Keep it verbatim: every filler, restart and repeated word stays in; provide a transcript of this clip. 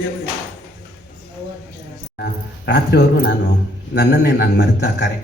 ರಾತ್ರಿವರೆಗೂ ನಾನು ನನ್ನನ್ನೇ ನಾನು ಮರೆತ ಕಾರ್ಯ.